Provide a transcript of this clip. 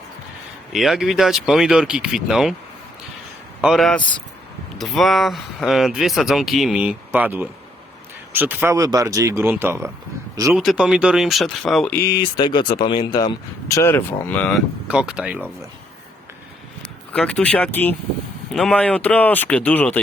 Jak widać, pomidorki kwitną oraz dwie sadzonki mi padły. Przetrwały bardziej gruntowe. Żółty pomidor im przetrwał i z tego co pamiętam czerwony koktajlowy. Kaktusiaki no mają troszkę dużo tej